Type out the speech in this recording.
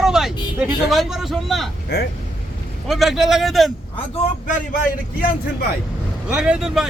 ভাই দেখি তো ভাই। বড় শোন না। হ্যাঁ। ওই ব্যাগটা লাগাই দেন। আজব গাড়ি ভাই, এটা কি আনছেন ভাই? লাগাই দেন ভাই।